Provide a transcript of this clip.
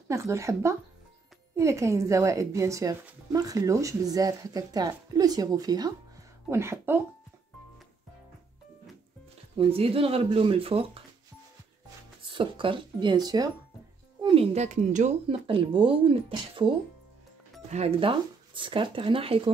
ناخذ الحبة، الا كاين زوائد bien sûr ما نخلوش بزاف هكاك تاع le sirop فيها، ونحطو ونزيدو نغربلو من الفوق السكر bien sûr، ومن داك نجو نقلبو ونتحفو هكذا. السكر تاعنا حيكون.